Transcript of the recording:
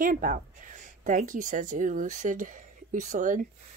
Camp out. Thank you, says Usulid.